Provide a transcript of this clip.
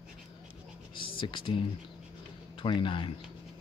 16, 29.